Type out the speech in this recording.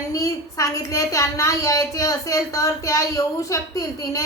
त्यांनी सांगितले, त्यांना यायचे असेल तर त्या येऊ शकतील. तिने.